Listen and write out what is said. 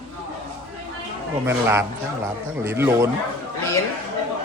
บ่แม่นหลานทั้งหลานทั้งหลินโหลน เหรียญ